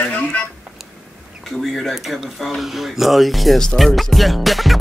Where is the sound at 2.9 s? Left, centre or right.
Centre.